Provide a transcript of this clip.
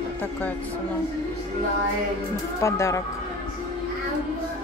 Такая цена. В подарок.